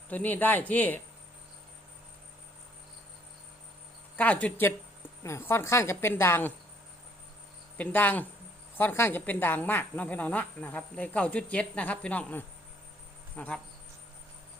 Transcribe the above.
ตัวนี้ได้ที่ 9.7 ค่อนข้างจะเป็นด่าง เป็นด่างค่อนข้างจะเป็นด่างมากเนาะพี่น้องเนาะนะครับได้ 9.7 นะครับพี่น้อง นะครับ